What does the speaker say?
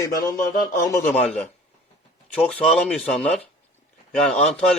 Ben onlardan almadım halde. Çok sağlam insanlar. Yani Antalya.